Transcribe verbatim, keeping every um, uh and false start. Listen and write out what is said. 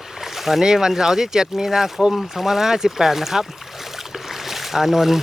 วันนี้วันเสาร์ที่ เจ็ด มีนาคม สองพันห้าร้อยห้าสิบแปด นะครับ อานนท์